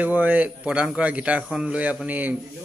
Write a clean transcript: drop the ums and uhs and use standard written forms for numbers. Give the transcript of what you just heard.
প্ৰদান কৰা গীটাৰখন লৈ আপুনি।